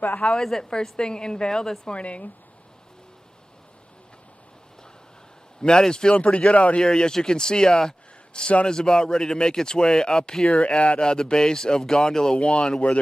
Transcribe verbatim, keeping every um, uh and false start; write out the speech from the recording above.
But how is it first thing in Vail this morning? Matt is feeling pretty good out here. Yes, you can see uh, sun is about ready to make its way up here at uh, the base of Gondola one, where they're